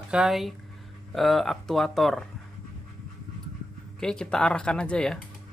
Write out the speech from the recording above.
Pakai aktuator. Oke, kita arahkan aja ya.